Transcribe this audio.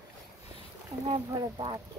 I'm gonna put it back.